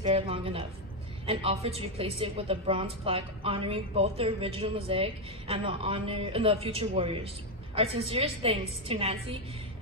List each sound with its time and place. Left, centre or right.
0.0 s a woman's voice: centre